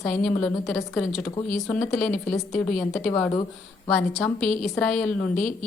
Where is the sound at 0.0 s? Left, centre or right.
Centre.